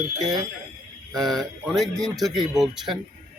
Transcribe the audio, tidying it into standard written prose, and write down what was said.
অনেক দিন থেকেই বলছেন।